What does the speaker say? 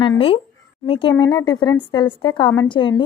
అండి. మీకు ఏమైనా డిఫరెన్స్ తెలిస్తే కామెంట్ చేయండి.